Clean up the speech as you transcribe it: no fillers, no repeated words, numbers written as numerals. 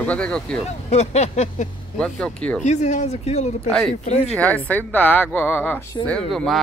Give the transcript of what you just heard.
Quanto é que é o quilo? Quanto que é o quilo? 15 reais o quilo do peixinho fresco. Aí, 15 reais saindo da água, ó, saindo do mar.